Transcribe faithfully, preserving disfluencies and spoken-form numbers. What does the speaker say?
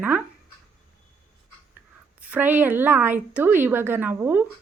Fry ಎಲ್ಲ ಆಯಿತು. ಇವಾಗ ನಾವು.